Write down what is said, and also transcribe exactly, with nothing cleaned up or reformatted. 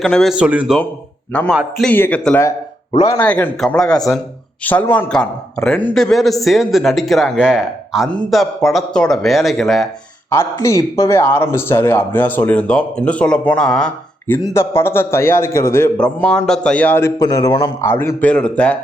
ஏற்கனவே சொல்லியிருந்தோம், நம்ம அட்லி இயக்கத்தில் உலகநாயகன் கமலஹாசன், சல்மான் கான் ரெண்டு பேரும் சேர்ந்து நடிக்கிறாங்க. அந்த படத்தோட வேலைகளை அட்லி இப்போவே ஆரம்பிச்சிட்டாரு அப்படின்னு சொல்லியிருந்தோம். இன்னும் சொல்ல போனால் இந்த படத்தை தயாரிக்கிறது பிரம்மாண்ட தயாரிப்பு நிறுவனம் அப்படின்னு பேர் எடுத்த.